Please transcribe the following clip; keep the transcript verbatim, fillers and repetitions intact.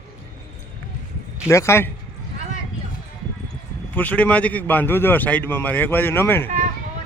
દેખાય? પૂંછડીમાંથી કંઈક બાંધવું જોઈએ સાઈડમાં, મારે એક બાજુ નમે ને.